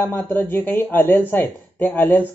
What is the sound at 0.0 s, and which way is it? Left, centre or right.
Speech, left.